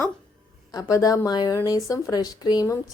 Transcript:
അപ്പോൾ ഇതാ മയോണൈസും ഫ്രഷ് ക്രീമും.